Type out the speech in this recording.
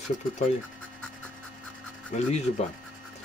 Tutaj liczba.